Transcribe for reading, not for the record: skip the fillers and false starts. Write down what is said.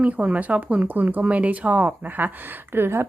มีคนมาชอบคุณคุณก็ไม่ได้ชอบนะคะ หรือถ้า